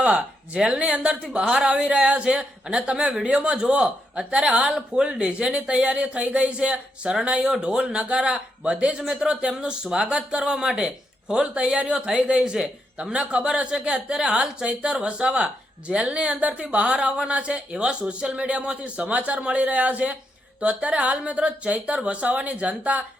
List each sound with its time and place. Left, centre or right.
0.0 s speech: right